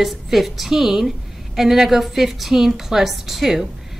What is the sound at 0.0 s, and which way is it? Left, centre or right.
A woman's voice, centre.